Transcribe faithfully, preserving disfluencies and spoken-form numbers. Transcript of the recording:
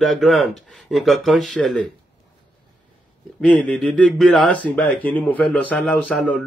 Underground, nǹkan kan ṣẹlẹ̀. Mi ì lè dédé gbéra ń sìn báyìí kí ni mo fẹ́ lọ sáláúsá lọ.